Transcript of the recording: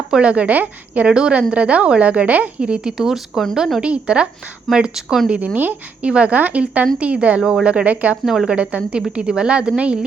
ಒಳಗಡೆ ಎರಡೂ ರಂಧ್ರದ ಒಳಗಡೆ ಈ ರೀತಿ ತೂರಿಸ್ಕೊಂಡು ನೋಡಿ ಈ ಥರ ಮಡ್ಚ್ಕೊಂಡಿದ್ದೀನಿ. ಇವಾಗ ಇಲ್ಲಿ ತಂತಿ ಇದೆ ಅಲ್ವಾ, ಒಳಗಡೆ ಕ್ಯಾಪ್ನ ಒಳಗಡೆ ತಂತಿ ಬಿಟ್ಟಿದ್ದೀವಲ್ಲ, ಅದನ್ನು ಇಲ್ಲಿ.